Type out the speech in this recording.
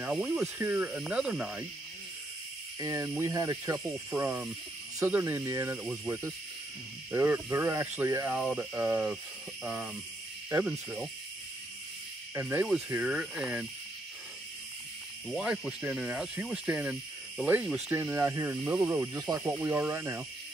Now, we was here another night, and we had a couple from Southern Indiana that was with us. They're actually out of Evansville, and they was here, and the wife was standing out. She was standing, the lady was standing out here in the middle of the road, just like what we are right now.